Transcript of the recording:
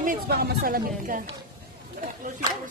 Minutes, baka masalabit ka.